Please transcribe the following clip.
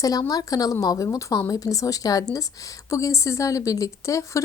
Selamlar, kanalıma ve mutfağıma hepiniz hoş geldiniz. Bugün sizlerle birlikte fırın